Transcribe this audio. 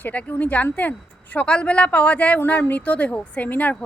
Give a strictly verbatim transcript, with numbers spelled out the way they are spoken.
সেটা কি উনি জানতেন? সকালবেলা পাওয়া যায় ওনার মৃতদেহ সেমিনার।